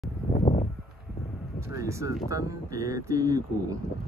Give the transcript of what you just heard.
这里是登别地狱谷。